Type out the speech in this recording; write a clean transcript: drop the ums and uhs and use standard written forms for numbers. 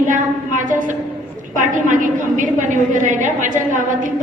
माझ्या पाठीमागे खंबीरपणे उभे राहिल्या. माझ्या गावातील.